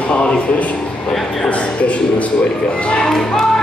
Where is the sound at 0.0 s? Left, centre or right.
Left.